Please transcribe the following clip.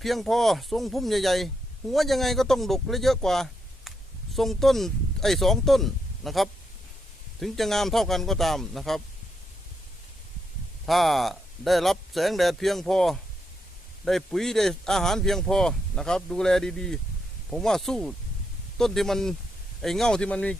เพียงพอทรงพุ่มใหญ่ๆ หัวยังไงก็ต้องดกและเยอะกว่า ทรงต้นไอ้สองต้นนะครับ ถึงจะงามเท่ากันก็ตามนะครับ ถ้าได้รับแสงแดดเพียงพอ ได้ปุ๋ยได้อาหารเพียงพอนะครับ ดูแลดีๆ ผมว่าสู้ ต้นที่มันไอ้เง่าที่มันมี